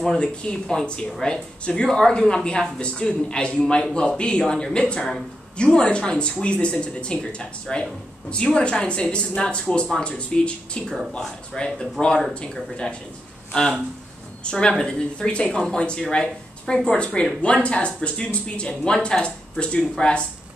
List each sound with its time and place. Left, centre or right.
0.0 s a woman's voice: centre
11.1 s a woman's voice: centre
18.7 s a woman's voice: centre
19.0 s speech: centre